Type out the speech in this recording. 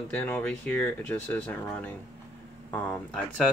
In over here, it just isn't running. I tested.